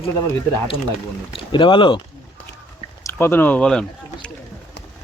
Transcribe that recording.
আবার ভিতরে হাতন লাগবো না। এটা ভালো। কত নেবো বলেন?